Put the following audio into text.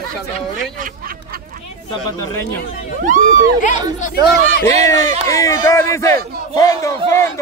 Salvadoreño. Zapatorreño. Y todos dicen, fondo, fondo.